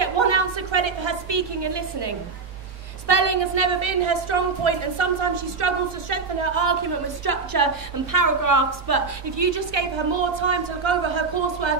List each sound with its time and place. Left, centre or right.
0.0 s a sound: right
3.1 s a woman's voice: right
10.4 s a woman's voice: right